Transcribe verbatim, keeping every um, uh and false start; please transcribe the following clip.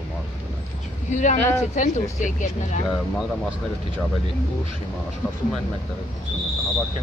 Մարզ բնակիչ։ Հյուրանոցից են դուրս եկել նրանք։ Մանրամասները քիչ ավելի ուշ, հիմա աշխատում են, մենք տեղեկությունը կհավաքենք։